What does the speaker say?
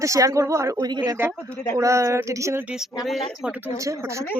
Share করবো। আর ওইদিকে দেখো, ওরা ট্রেডিশনাল ড্রেস পরে ফটো তুলছে, ফটোশুট।